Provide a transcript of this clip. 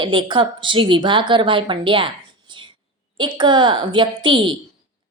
લેખક શ્રી વિભાકરભાઈ પંડ્યા એક વ્યક્તિ.